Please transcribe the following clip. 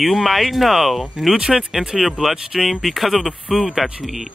You might know nutrients enter your bloodstream because of the food that you eat.